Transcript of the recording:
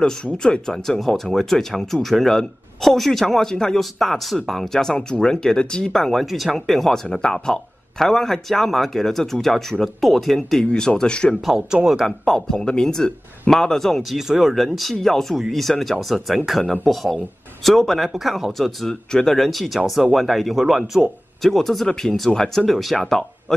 了赎罪转正后，成为最强助拳人。后续强化形态又是大翅膀，加上主人给的羁绊玩具枪，变化成了大炮。台湾还加码给了这主角取了堕天地狱兽这炫炮中二感爆棚的名字。妈的，这种集所有人气要素于一身的角色，怎可能不红？所以我本来不看好这只，觉得人气角色万代一定会乱做，结果这只的品质我还真的有吓到。而